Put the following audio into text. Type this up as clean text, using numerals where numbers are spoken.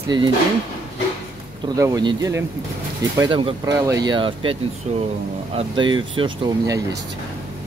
Последний день трудовой недели, и поэтому, как правило, я в пятницу отдаю все, что у меня есть.